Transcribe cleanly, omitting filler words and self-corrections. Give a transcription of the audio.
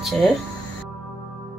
Չէ։